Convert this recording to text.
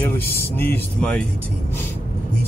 Nearly sneezed my